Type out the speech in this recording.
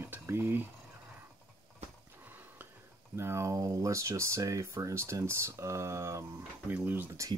It to be. Now let's just say, for instance, we lose the T.